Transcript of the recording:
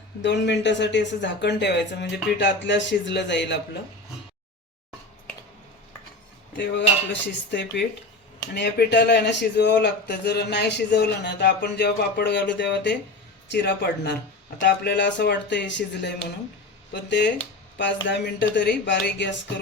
2 मिनटासाठी असं झाकण ठेवायचं, म्हणजे पीठ आतल्या शिजलं जाईल आपलं. ते बघा, आपलं शिजतंय पीठ. आणि या पिठाला आहे ना शिजवावं लागतं. जर नाही शिजवलं ना, तर आपण जेव्हा पापड घालू तेव्हा ते चिरा पडणार. आता आपल्याला असं वाटतं हे शिजलंय म्हणून, पण ते 5-10 मिनटं तरी बारीक गॅस करून.